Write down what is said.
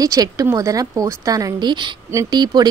చెట్టు మొదన పోస్తానండి. టీ పొడి.